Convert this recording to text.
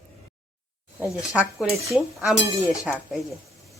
এই যে শাক করেছি, আম দিয়ে শাক, এই যে।